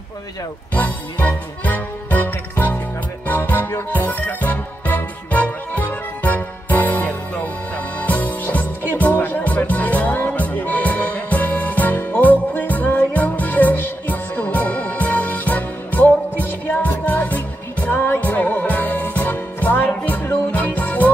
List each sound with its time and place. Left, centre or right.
0.7 s music: left
17.9 s music: left